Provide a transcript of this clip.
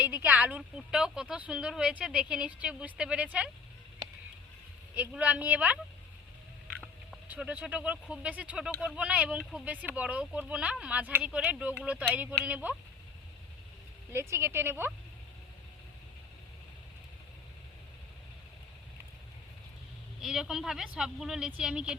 এইদিকে আলুর পুরটাও কত সুন্দর হয়েছে দেখে নিশ্চয়ই বুঝতে পেরেছেন। এগুলো আমি এবার ছোট ছোট করে, খুব বেশি ছোট করব না এবং খুব বেশি বড়ও করব না, মাঝারি করে ডোগুলো তৈরি করে নেব। লেচি কেটে নেব। এইরকমভাবে সবগুলো লেচি আমি কেটে।